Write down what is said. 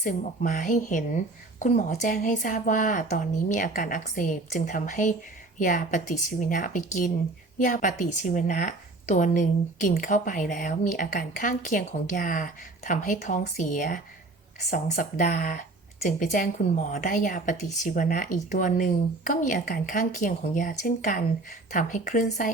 ซึมออกมาให้เห็น คุณหมอแจ้งให้ทราบว่าตอนนี้มีอาการอักเสบจึงทำให้ยาปฏิชีวนะไปกิน ยาปฏิชีวนะตัวหนึ่งกินเข้าไปแล้วมีอาการข้างเคียงของยาทำให้ท้องเสีย 2 สัปดาห์ จึงไปแจ้งคุณหมอได้ยาปฏิชีวนะอีกตัวหนึ่งก็มีอาการข้างเคียงของยาเช่นกันทำให้คลื่นไส้